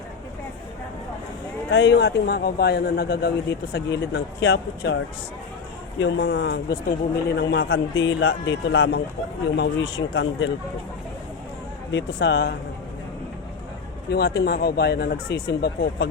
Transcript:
Kaya yung ating mga kababayan na nagagawi dito sa gilid ng Quiapo Church, yung mga gustong bumili ng mga kandila, dito lamang po, yung mga wishing candle po. Dito sa yung ating mga kababayan na nagsisimba po pag